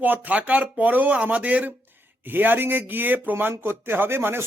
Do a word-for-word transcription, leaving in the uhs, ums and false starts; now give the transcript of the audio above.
থাকার পরেও আমাদের হিয়ারিংয়ে গিয়ে প্রমাণ করতে হবে, মানে।